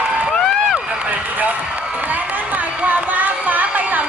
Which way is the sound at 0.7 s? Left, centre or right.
Right.